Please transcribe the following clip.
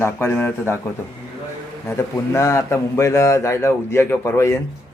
दाखवायला मिळालं तर दाखवतो, नाही तर पुन्हा आता मुंबईला जायला उद्या किंवा परवा येईन.